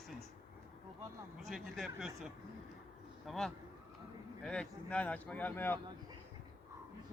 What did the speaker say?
Bu şekilde yapıyorsun. Tamam. Evet, dinlen, açma gelme yap.